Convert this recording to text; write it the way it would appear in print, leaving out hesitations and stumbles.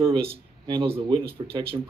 Service handles the witness protection.